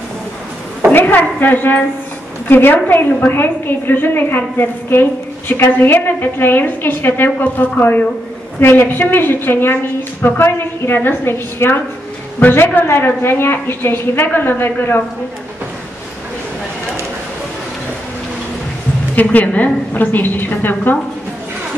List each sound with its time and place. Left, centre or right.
0.9 s a sound: left
2.4 s a woman's voice: left
19.1 s a woman's voice: left